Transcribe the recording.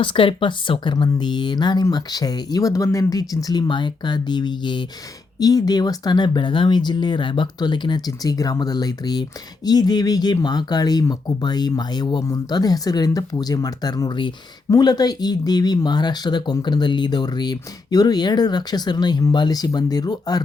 ನಮಸ್ಕಾರಪ್ಪ ಸೌಕರ್ ಮಂದಿ, ನಾನು ನಿಮ್ಮ ಅಕ್ಷಯ್. ಇವತ್ತು ಬಂದೇನ್ರಿ ಚಿಂಚಲಿ ಮಾಯಕ್ಕ ದೇವಿಗೆ. ಈ ದೇವಸ್ಥಾನ ಬೆಳಗಾವಿ ಜಿಲ್ಲೆ ರಾಯಬಾಗ್ ತಾಲೂಕಿನ ಚಿಂಚಲಿ ಗ್ರಾಮದಲ್ಲೈತ್ರಿ. ಈ ದೇವಿಗೆ ಮಹಾಕಾಳಿ, ಮಕ್ಕುಬಾಯಿ, ಮಾಯವ್ವ ಮುಂತಾದ ಹೆಸರುಗಳಿಂದ ಪೂಜೆ ಮಾಡ್ತಾರೆ ನೋಡ್ರಿ. ಮೂಲತಃ ಈ ದೇವಿ ಮಹಾರಾಷ್ಟ್ರದ ಕೊಂಕಣದಲ್ಲಿ ಇದ್ದವ್ರಿ. ಇವರು ಎರಡು ರಾಕ್ಷಸರನ್ನ ಹಿಂಬಾಲಿಸಿ ಬಂದಿರು. ಆ.